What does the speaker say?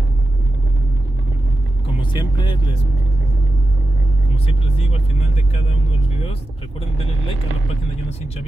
Como siempre les digo al final de cada uno de los videos, recuerden darle like a la página Yo Nací en Chavín.